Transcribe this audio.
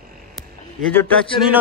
ये जो टच नहीं ना।